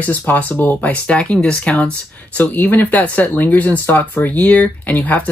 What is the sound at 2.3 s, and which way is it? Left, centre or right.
Speech, left.